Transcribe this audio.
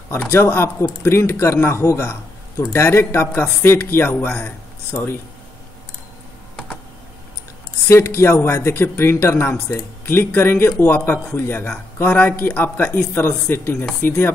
और जब आपको प्रिंट करना होगा तो डायरेक्ट आपका सेट किया हुआ है, सॉरी सेट किया हुआ है, देखिए प्रिंटर नाम से क्लिक करेंगे वो आपका खुल जाएगा। कह रहा है कि आपका इस तरह से सेटिंग है, सीधे।